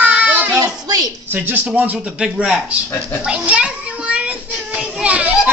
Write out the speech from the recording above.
We'll be asleep. Say just the ones with the big racks. Just the ones with the big racks.